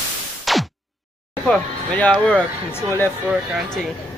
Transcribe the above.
When you at work, you so left work and thing.